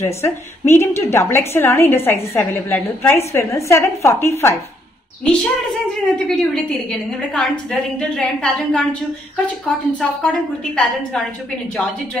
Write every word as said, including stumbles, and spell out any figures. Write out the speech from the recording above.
Dress medium to double X L ആണ് ഇതിന്റെ sizes available ആയിട്ടുള്ളത്. പ്രൈസ് വരുന്നത് seven forty five. Nisha ഡിസൈൻസിന് ഇന്നത്തെ വീഡിയോ ഇവിടെ തീരുകയാണ്. ഇന്ന് ഇവിടെ കാണിച്ചത് wrinkle rayon pattern കാണിച്ചു, കുറച്ച് cotton soft cotton kurti patterns കാണിച്ചു, പിന്നെ ജോർജറ്റ്.